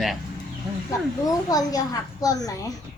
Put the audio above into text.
อยากรู้คนจะหักต้นไหน